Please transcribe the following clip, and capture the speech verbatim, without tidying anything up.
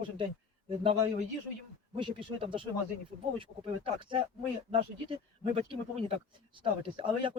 Кожен день наварили їжу їм, ми ще пішли там, зайшли в магазині, футболочку купили. Так, це ми, наші діти, ми батьки, ми повинні так ставитися. Але якось.